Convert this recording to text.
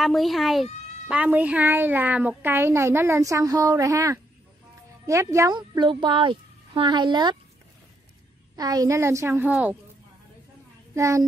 32 là một cây này nó lên san hô rồi ha. Ghép giống Blue Boy, hoa hai lớp. Đây nó lên san hô. Lên.